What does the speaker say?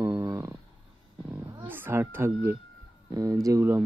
ছাড় থাকবে, যেগুলো।